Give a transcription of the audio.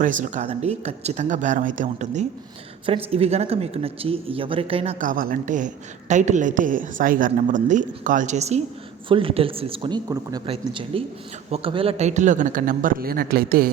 ప్రైస్లు కాదండి, ఖచ్చితంగా బేరం అయితే ఉంటుంది. ఫ్రెండ్స్, ఇవి గనక మీకు నచ్చి ఎవరికైనా కావాలంటే టైటిల్ అయితే సాయి గారి నెంబర్ ఉంది, కాల్ చేసి ఫుల్ డీటెయిల్స్ తెలుసుకుని కొనుక్కునే ప్రయత్నం చేయండి. ఒకవేళ టైటిల్లో కనుక నెంబర్ లేనట్లయితే.